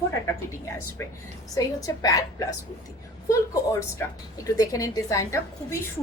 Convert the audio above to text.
একটা ফিটিং আসবে। সো এই হচ্ছে প্যান্ট প্লাস কুর্তি, ফুল কোর্সটা একটু দেখে নিন, ডিজাইনটা খুবই।